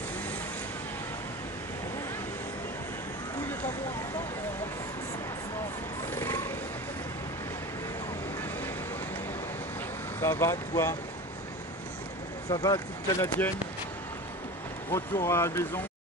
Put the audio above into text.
Ça va, toi? Ça va, petite Canadienne? Retour à la maison?